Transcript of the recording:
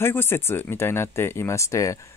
介護施設みたいになっていまして、